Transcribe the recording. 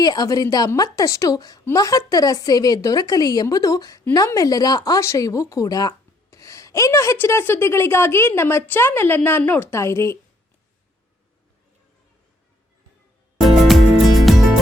ಅವರಿಂದ ಮತ್ತಷ್ಟು ಮಹತ್ತರ ಸೇವೆ ದೊರಕಲಿ ಎಂಬುದು ನಮ್ಮೆಲ್ಲರ ಆಶಯವೂ ಕೂಡ. ಇನ್ನು ಹೆಚ್ಚಿನ ಸುದ್ದಿಗಳಿಗಾಗಿ ನಮ್ಮ ಚಾನೆಲ್ ಅನ್ನ ನೋಡ್ತಾ ಇರಿ.